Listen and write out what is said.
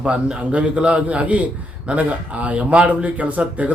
ಅಂಗವಿಕಲ ಆಗಿ ನನಗೆ ಆ MRW ಕೆಲಸ ತೆಗೆದು.